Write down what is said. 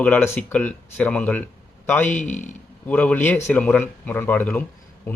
சிக்கல், சிரமங்கள், தாய் உறவுலேயே சில முரண்பாடுகளும்.